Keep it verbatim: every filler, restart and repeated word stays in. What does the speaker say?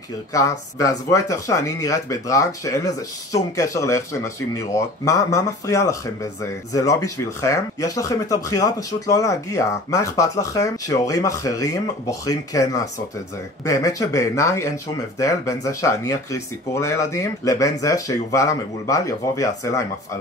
קרקס, ועזבו את איך שאני נראית בדרג, שאין לזה שום קשר לאיך שנשים נראות. מה, מה מפריע לכם בזה? זה לא בשבילכם? יש לכם את הבחירה פשוט לא להגיע. מה אכפת לכם שהורים אחרים בוחרים כן לעשות את זה? באמת שבעיניי אין שום הבדל בין זה שאני אקריא סיפור לילדים לבין זה שיובל המבולבל יבוא ויעשה להם הפעלה.